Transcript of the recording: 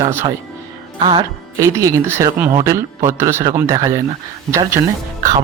চাষ হয়। আর এইদিকে কিন্তু সেরকম হোটেলপত্র সেরকম দেখা যায় না, যার জন্যে খাবার।